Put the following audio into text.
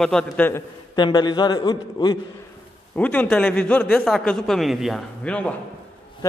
Pe toate tembelizoare. Uite, uite, uite un televizor de ăsta a căzut pe mine, Diana. Vino încoa.